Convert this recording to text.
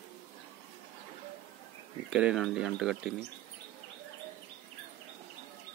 ఇక్కడేనండి అంటుకట్టింది.